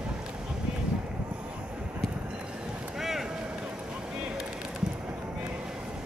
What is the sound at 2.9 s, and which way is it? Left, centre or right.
Vehicle, centre.